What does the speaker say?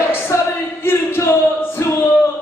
역사를 일으켜 세워.